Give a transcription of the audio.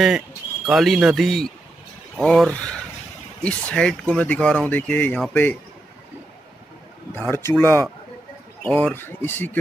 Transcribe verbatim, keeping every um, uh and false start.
काली नदी और इस साइड को मैं दिखा रहा हूँ। देखिए यहाँ पे धारचूला और इसी के।